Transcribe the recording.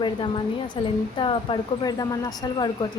పెడదామని అసలు ఎంత పడుకోబెడదామని అస్సలు పడుకోవట్లేదు.